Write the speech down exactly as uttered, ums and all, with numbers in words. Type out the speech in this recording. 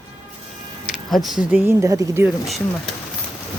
Hadi siz de yiyin de hadi gidiyorum, işim var.